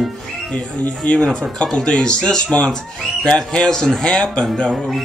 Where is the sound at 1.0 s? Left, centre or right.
Left.